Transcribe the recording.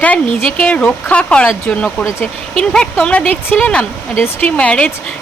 নিজেকে রক্ষা করার জন্য করেছে। ইনফ্যাক্ট তোমরা দেখছিলে না রেজিস্ট্রি ম্যারেজ।